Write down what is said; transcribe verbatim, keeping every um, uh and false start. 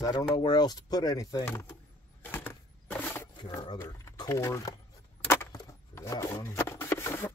I don't know where else to put anything. Get our other cord for that one.